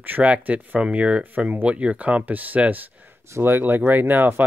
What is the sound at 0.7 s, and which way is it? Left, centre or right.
Speech, right.